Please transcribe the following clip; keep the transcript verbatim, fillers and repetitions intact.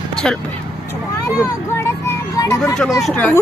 चलो उधर चलो।